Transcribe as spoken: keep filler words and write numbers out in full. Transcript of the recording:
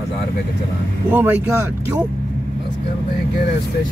हजार रुपए का चलान। ओ my God, क्यों? बस करते हैं, कह रहे।